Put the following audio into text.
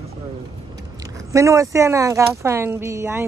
Mi know seh yuh nah go foreign, B. I